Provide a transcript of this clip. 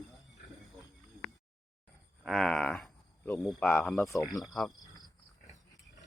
ลูกหมูป่าพันธุ์ผสมนะครับ